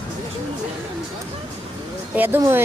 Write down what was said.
Я думаю,